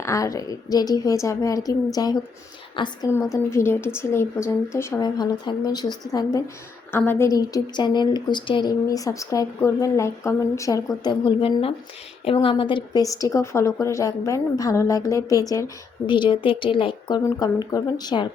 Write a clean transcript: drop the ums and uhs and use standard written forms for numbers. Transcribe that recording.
আর ready হয়ে যাবে আর কি। যাই হোক, আজকের মতন ভিডিওটি ছিল এই পর্যন্ত। সবাই ভালো থাকবেন, সুস্থ থাকবেন। আমাদের YouTube channel Kushtia Rimi subscribe করবেন, like comment share করতে ভুলবেন না এবং আমাদের পেজটিকেও ফলো করে রাখবেন। ভালো লাগলে পেজের ভিডিওতে একটি লাইক করবেন, কমেন্ট করবেন, শেয়ার।